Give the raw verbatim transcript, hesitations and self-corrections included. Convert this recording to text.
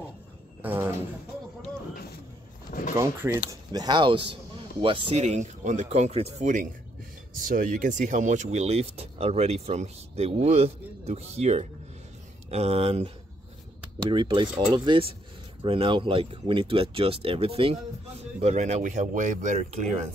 And the concrete, the house was sitting on the concrete footing. So you can see how much we lift already from the wood to here. And we replace all of this. Right now, like, we need to adjust everything, but right now we have way better clearance.